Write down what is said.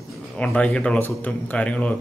ഉണ്ടാക്കിയിട്ടുള്ള സ്വത്തും കാര്യങ്ങളും.